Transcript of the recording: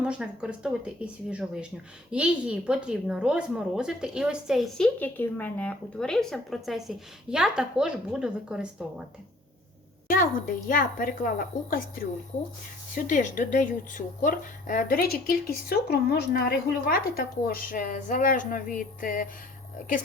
Можна використовувати і свіжу вишню. Її потрібно розморозити, і ось цей сік, який в мене утворився в процесі, я також буду використовувати. Ягоди я переклала у кастрюльку, сюди ж додаю цукор. До речі, кількість цукру можна регулювати також залежно від